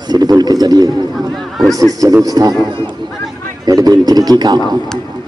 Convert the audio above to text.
Ball के जरिए कोशिश जरूर था एडविन तिर्की का।